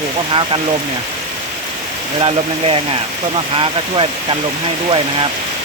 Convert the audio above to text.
ลูกมะพร้าวกันลมเนี่ย เวลาลมแรงๆอ่ะต้นมะพร้าวก็ช่วยกันลมให้ด้วยนะครับ